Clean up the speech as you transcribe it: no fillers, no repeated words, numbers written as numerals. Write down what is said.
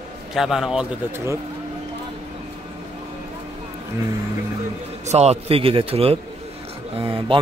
Ka'bani oldida turib, soat tagida turib.